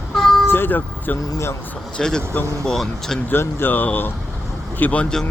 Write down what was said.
제적증명서, 제적등본, 전전적, 기본증.